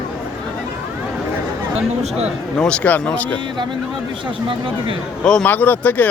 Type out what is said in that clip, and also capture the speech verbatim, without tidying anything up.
নমস্কার। নমস্কার, নমস্কার। আমি রামেন্দ্রনাথ বিশ্বাস, মাগুরা থেকে। ও, মাগুরার থেকে।